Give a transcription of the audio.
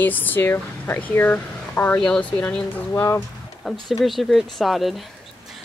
These two right here are yellow sweet onions as well. I'm super, super excited.